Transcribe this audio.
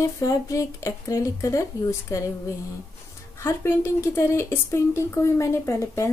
Fabric acrylic colour use करे हुए हैं। हर पेंटिंग की तरह इस पेंटिंग को भी मैंने पहले पेन